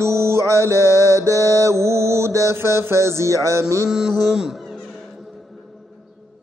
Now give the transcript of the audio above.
على داود ففزع منهم.